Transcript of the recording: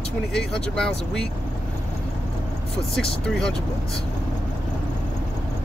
2,800 miles a week for 6,300 bucks.